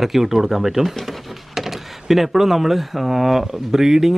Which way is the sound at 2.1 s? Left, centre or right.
Centre.